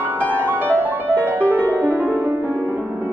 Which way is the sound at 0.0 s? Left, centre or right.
Right.